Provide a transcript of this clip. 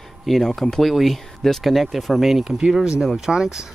You know, completely disconnected from any computers and electronics.